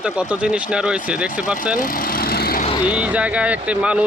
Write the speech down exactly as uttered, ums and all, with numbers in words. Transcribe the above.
কত জিনিস না রয়েছে দেখতে পাচ্ছেন। এই জায়গায় একটি মানুষ।